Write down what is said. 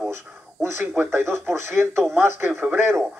Un 52% más que en febrero.